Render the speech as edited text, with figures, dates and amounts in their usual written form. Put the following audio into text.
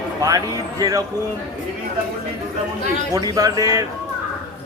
বাড়ির যেরকম পরিবারের।